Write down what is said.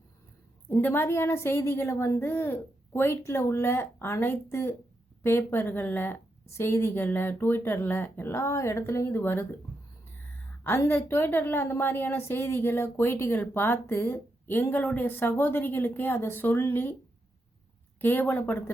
இந்த மாதிரியான செய்திகளை வந்து குவைட்டில் உள்ள அனைத்து பேப்பர்களில், செய்திகளில், ட்விட்டரில் எல்லா இடத்துலையும் இது வருது. அந்த ட்விட்டரில் அந்த மாதிரியான செய்திகளை குவைட்டிகள் பார்த்து எங்களுடைய சகோதரிகளுக்கே அதை சொல்லி கேவலப்படுத்துகிற.